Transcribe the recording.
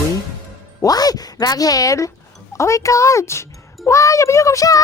ว้ายนางเห็น Oh my god ว้ายอย่ามายุ่งกับฉั